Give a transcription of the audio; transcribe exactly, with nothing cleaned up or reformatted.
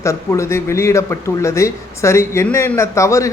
தற்பொழுது வெளியிடப்பட்டுள்ளது. சரி, என்ன என்ன தவறு?